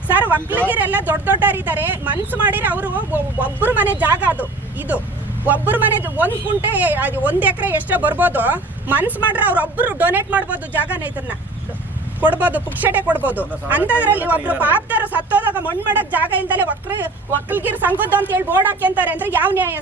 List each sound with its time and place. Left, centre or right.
0.1 s vehicle: right
0.7 s speech: right
5.5 s speech: right